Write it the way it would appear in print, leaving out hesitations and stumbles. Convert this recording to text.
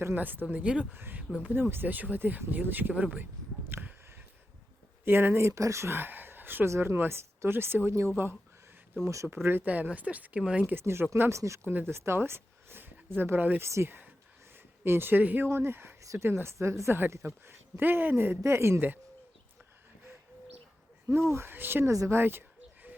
13 в неділю ми будемо освячувати гілочки верби. Я на неї першу, що звернулася теж сьогодні увагу, тому що пролітає в нас теж такий маленький сніжок. Нам сніжку не досталось. Забрали всі інші регіони. Сюди в нас взагалі там де не де інде. Ну, ще називають.